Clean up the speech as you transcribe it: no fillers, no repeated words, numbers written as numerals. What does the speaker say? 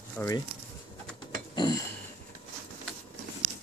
Oh, really?